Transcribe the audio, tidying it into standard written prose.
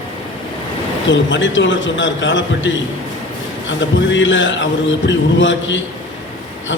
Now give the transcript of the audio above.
மணித்தோழர் சொன்னார், காளப்பட்டி அந்த பகுதியில் அவர் எப்படி உருவாக்கி.